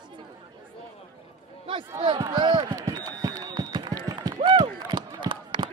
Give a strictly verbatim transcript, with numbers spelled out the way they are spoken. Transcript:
Nice pick, Blair. Woo!